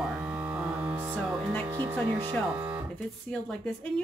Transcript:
And that keeps on your shelf. If it's sealed like this, and you